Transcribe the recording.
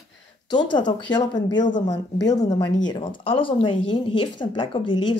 Toont dat ook heel op een beeldende manier, want alles om je heen heeft een plek op die.